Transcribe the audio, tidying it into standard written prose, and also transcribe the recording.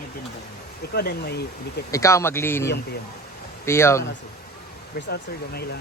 Ikaw din may dikit. Ikaw ang mag-lean. Piyong, piyong. Piyong. Ano, sir? Burst out, sir, gamay lang.